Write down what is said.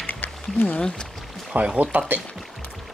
หอยホタテ。